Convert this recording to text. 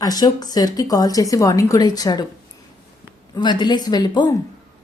అశోక్ సార్కి కాల్ చేసి వార్నింగ్ కూడా ఇచ్చాడు, వదిలేసి వెళ్ళిపో.